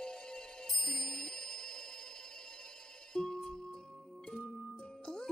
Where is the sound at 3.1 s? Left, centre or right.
Centre.